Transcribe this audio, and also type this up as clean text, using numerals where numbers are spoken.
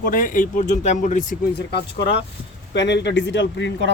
করে এই পর্যন্ত এমব্রয়ডারি সিকোয়েন্সের কাজ করা, প্যানেলটা ডিজিটাল প্রিন্ট করা।